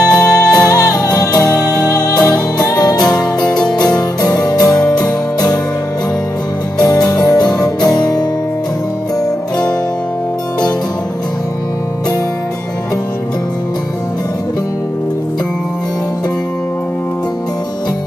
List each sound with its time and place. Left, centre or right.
0.0 s music: centre
0.7 s music: left
2.7 s music: left
3.4 s music: centre
4.2 s music: left
6.8 s music: left